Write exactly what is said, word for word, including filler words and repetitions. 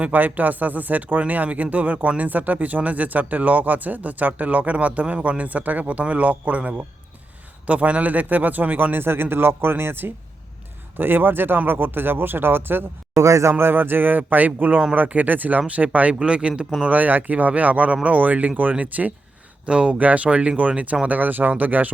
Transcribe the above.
আমি পাইপটা আস্তে আস্তে সেট করে নিই। আমি কিন্তু এবার কন্ডেন্সারটা পিছনে যে চারটে লক আছে, তো চারটে লকের মাধ্যমে আমি কন্ডেন্সারটাকে প্রথমে লক করে নেব। তো ফাইনালি দেখতে পাচ্ছ আমি কন্ডেন্সার কিন্তু লক করে নিয়েছি। তো এবার যেটা আমরা করতে যাব সেটা হচ্ছে, তো গাইজ আমরা এবার যে পাইপগুলো আমরা কেটেছিলাম সেই পাইপগুলোই কিন্তু পুনরায় একইভাবে আবার আমরা ওয়েল্ডিং করে নিচ্ছি। তো গ্যাস ওয়েল্ডিং করে নিচ্ছি। আমাদের কাছে সাধারণত গ্যাস।